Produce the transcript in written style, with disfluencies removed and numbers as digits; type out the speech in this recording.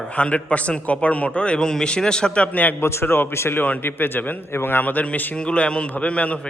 100% copper motor এবং মেশিনের সাথে আপনি 1 বছরের অফিসিয়ালি ওয়ারেন্টি পেয়ে যাবেন। এবং আমাদের মেশিনগুলো এমনভাবে